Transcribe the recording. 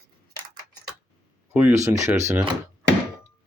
Koyuyorsun içerisine.